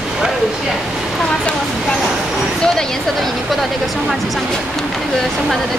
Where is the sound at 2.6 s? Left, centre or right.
Centre.